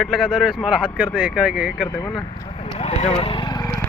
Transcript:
भेटलं का दरवेळेस मला हात करते, हे काय हे करते म्हणा, त्याच्यामुळे.